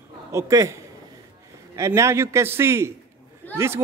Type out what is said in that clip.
Okay, and now you can see this.